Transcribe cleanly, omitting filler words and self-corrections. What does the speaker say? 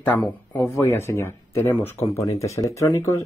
Estamos, os voy a enseñar. Tenemos componentes electrónicos.